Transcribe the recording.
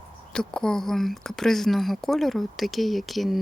Такого капризного кольору, такий, який